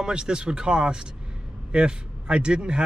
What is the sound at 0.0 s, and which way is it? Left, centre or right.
Speech, right.